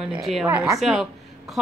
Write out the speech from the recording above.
To jail herself.